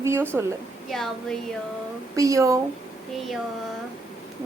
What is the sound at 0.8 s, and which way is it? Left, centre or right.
Speech, centre.